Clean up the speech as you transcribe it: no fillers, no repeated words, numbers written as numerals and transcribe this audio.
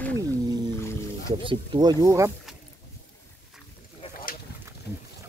เกือบ 10 ตัวอยู่ครับ